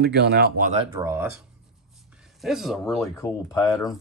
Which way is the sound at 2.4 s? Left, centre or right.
Centre.